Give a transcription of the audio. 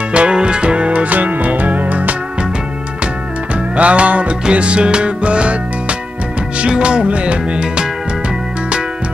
Closed doors and more. I wanna kiss her, but she won't let me.